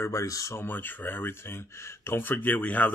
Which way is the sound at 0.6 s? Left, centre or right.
Left.